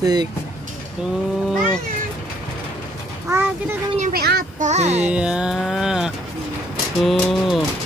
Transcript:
Tuh. Wah, kita udah nyampe atas. Iya. Tuh.